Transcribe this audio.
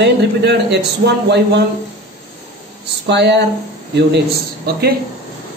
Again repeated x1 y1 square units. Okay.